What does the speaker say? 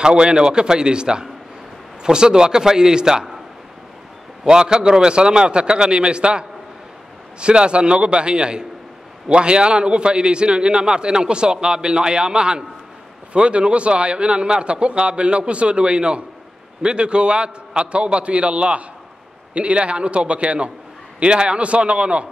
Waxaa weeyaan waa ka faa'iidaystaa fursadda, waa ka faa'iidaystaa, waa ka garobaysada, maarata ka qaniimaystaa. Sidaasaan nooga baahan yahay. Waxyaalahan ugu faa'iidaysanayn inaan maarata inaan ku soo qaabilno ayaamahan fooda nagu soo hayo, inaan maarata ku qaabilno, ku soo dhawayno. Midda koowaad, attawbatu ila Allah, in Ilaahay aan u tooba keenno, Ilaahay aan u soo noqono.